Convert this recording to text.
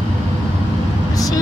See.